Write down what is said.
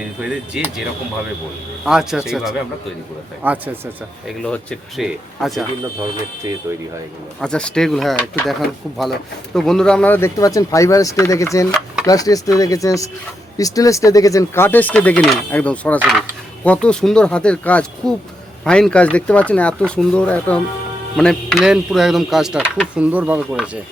হয়ে যে যেরকম ভাবে বলবে সেইভাবে আমরা তৈরি করে থাকি। আচ্ছা আচ্ছা আচ্ছা এগুলো হচ্ছে ট্রে। বিভিন্ন ধরনের ট্রে তৈরি হয় এগুলো। আচ্ছা, স্টেগুলো হ্যাঁ একটু দেখান, খুব ভালো। তো বন্ধুরা আপনারা দেখতে পাচ্ছেন ফাইবার স্টে দেখেছেন, প্লাস্টিক স্টে দেখেছেন, স্টিলের স্টে দেখেছেন, কাঠের স্টে দেখে নিন একদম সরাসরি। কত সুন্দর হাতের কাজ, খুব ফাইন কাজ দেখতে পাচ্ছেন, এত সুন্দর একটা মানে প্লেন পুরো একদম কাজটা খুব সুন্দরভাবে করেছে।